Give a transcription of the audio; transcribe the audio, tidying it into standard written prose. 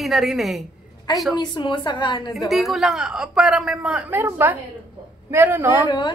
Na rin eh. Ay, So, mismo sa Canada. Hindi ko lang, parang may mga, meron ba? Meron, no? Meron?